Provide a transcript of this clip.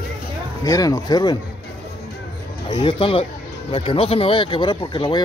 Miren, observen. Ahí están la que no se me vaya a quebrar porque la voy a